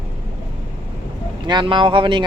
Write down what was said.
งานเมาครับวันนี้